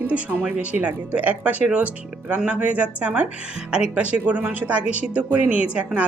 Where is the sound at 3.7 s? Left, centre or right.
Centre.